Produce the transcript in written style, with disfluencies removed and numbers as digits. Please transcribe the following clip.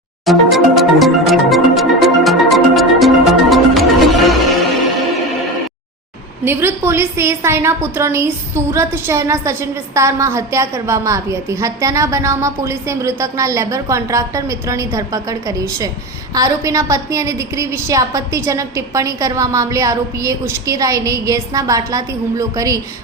નિવૃત્ત પોલીસ એએસઆઈના પુત્રની સુરત શહેરના સચિન વિસ્તારમાં હત્યા કરવામાં આવી હતી. હત્યાના બનાવમાં પોલીસે મૃતકના લેબર કોન્ટ્રાક્ટર મિત્રની ધરપકડ કરી છે. આરોપીના પત્ની અને દીકરી વિશે આપત્તિજનક ટિપ્પણી કરવા મામલે આરોપીએ ઉશ્કેરાઈને ગેસના બાટલાથી હુમલો કરી.